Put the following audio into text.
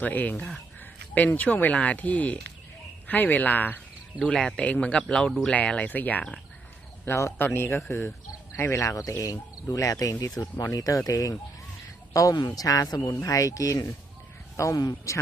ตัวเองค่ะ เป็นช่วงเวลาที่ ให้เวลาดูแลตัวเองเหมือนกับเราดูแลอะไรสักอย่างอะ แล้วตอนนี้ก็คือให้เวลากับตัวเอง ดูแลตัวเองที่สุดมอนิเตอร์ตัวเอง ต้มชาสมุนไพรกิน ต้มชา